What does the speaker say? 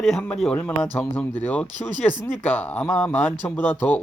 한 마리 얼마나 정성 들여 키우시겠습니까? 아마 만천보다 더.